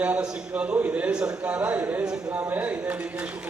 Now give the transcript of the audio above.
ಸಿಕ್ಕೋದು ಇದೇ ಸರ್ಕಾರ, ಇದೇ ಸಿದ್ದರಾಮಯ್ಯ, ಇದೇ ಡಿ.ಕೆ. ಶಿವಕುಮಾರ್.